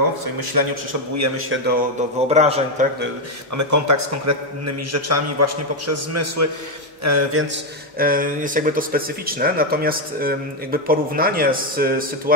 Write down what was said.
W swoim myśleniu przyczołgujemy się do wyobrażeń, tak? Mamy kontakt z konkretnymi rzeczami właśnie poprzez zmysły, więc jest jakby to specyficzne. Natomiast jakby porównanie z sytuacją